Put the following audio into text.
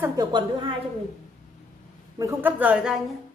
Sang kiểu quần thứ hai cho mình. Mình không cắt rời ra nhé.